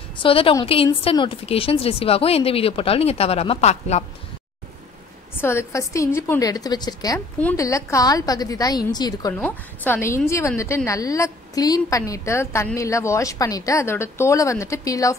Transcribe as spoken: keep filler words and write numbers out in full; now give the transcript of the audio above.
So that உங்களுக்கு instant notifications receive ஆகும். எந்த வீடியோ போட்டாலும் நீங்கள் தவறாமல் பார்க்கலாம். ஸோ அதுக்கு ஃபஸ்ட்டு இஞ்சி பூண்டு எடுத்து வச்சுருக்கேன். பூண்டில் கால் பகுதி தான் இஞ்சி இருக்கணும். ஸோ அந்த இஞ்சி வந்துட்டு நல்லா க்ளீன் பண்ணிவிட்டு தண்ணியில் வாஷ் பண்ணிவிட்டு அதோட தோலை வந்துட்டு பீல் ஆஃப்.